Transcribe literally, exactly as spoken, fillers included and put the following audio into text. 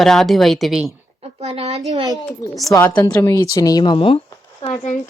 అపరాధివైతివి. అపరాధి వైతివి. స్వాతంత్రము ఇచ్చు నియమము. స్వాతంత్ర.